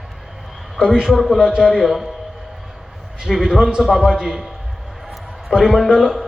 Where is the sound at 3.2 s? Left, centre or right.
Centre.